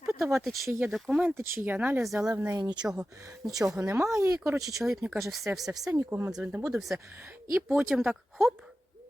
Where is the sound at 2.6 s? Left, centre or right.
Right.